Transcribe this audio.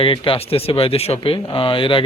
একটা আসতেছে ভাইদের শপে। এর আগে।